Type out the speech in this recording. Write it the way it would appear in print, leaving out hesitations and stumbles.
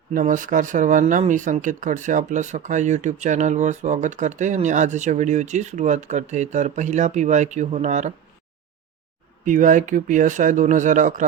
नमस्कार सर्वांना, मी संकेत खडसे आपलं सखा यूट्यूब चॅनलवर स्वागत करते आणि आजच्या व्हिडिओची सुरुवात करते. तर पहिला PYQ होणार PYQ PSI 2011.